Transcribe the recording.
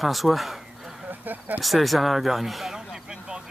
François, sélectionneur gagné.